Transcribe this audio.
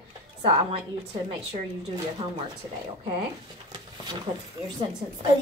So I want you to make sure you do your homework today, okay? And put your sentence.